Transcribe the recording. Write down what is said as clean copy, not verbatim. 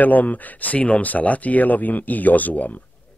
Sinom Salatielovim i Jozuom.